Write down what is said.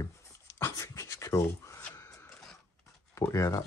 I think he's cool. But yeah, that